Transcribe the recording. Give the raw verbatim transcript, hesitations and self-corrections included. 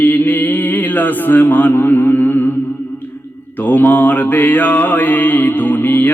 নীল আসমান, তোমার দেয়া এই দুনিয়া।